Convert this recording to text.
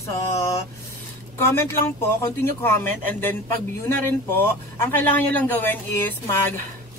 So, comment lang po, continue comment, and then pag-view na rin po. Ang kailangan nyo lang gawin is mag